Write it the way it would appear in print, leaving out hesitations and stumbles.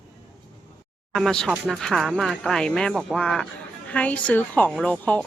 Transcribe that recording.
มาช็อปนะคะ มาไกลแม่บอกว่าให้ซื้อของ local.